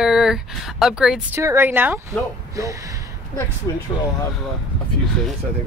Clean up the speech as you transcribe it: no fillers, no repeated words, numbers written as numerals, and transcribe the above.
Upgrades to it right now? No, no. Next winter I'll have a few things. I think.